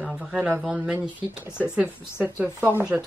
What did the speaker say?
Un vrai lavande magnifique. Cette forme,